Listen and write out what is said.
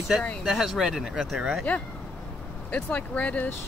That has red in it right there, right? Yeah. It's like reddish.